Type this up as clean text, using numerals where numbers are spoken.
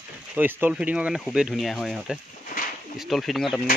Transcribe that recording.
তো ষ্টল ফিডিঙৰ কাৰণে খুবেই ধুনীয়া হয় ইহঁতে। ষ্টল ফিডিঙত আপোনালোকে।